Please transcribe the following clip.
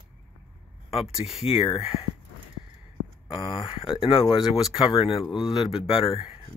up to here. In other words, it was covering it a little bit better.